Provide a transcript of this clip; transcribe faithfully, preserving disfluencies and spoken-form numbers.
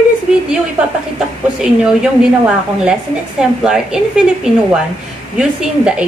This video, ipapakita ko po sa inyo yung ginawa kong lesson exemplar in Filipino one using the